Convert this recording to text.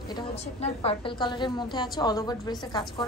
এটা হচ্ছে আপনার পার্পল কালারের মধ্যে আছে, অল ওভার ড্রেসে কাজ করা।